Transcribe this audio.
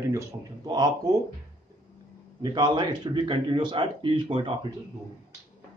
Continuous function. तो आपको निकालना है, it should be continuous at each point of its domain.